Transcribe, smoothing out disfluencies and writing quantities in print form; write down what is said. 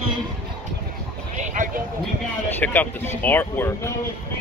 Check out this artwork.